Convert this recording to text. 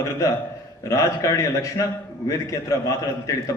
ಅದರಿಂದ ರಾಜಕಾರಣಿಯ ಲಕ್ಷಣ ವೇದಿಕೆ ಹತ್ರ ಮಾತಾಡಂತೇಳಿ.